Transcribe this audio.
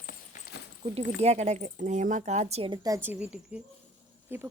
குட்டி குட்டியாக கிடக்கு. நயமாக காய்ச்சி எடுத்தாச்சு வீட்டுக்கு. இப்போ.